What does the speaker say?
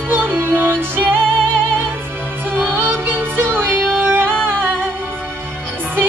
One more chance to look into your eyes and see.